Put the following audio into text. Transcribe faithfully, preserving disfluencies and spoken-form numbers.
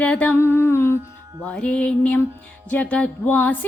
വരേണ്യം ജഗദ്വാസി.